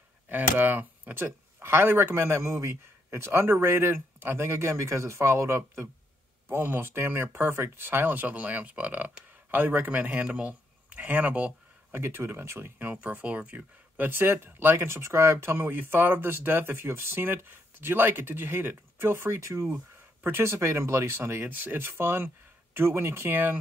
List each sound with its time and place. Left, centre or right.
0.3 s speech: right
6.5 s speech: right
11.9 s speech: right
12.9 s speech: right
15.4 s speech: right
21.4 s speech: right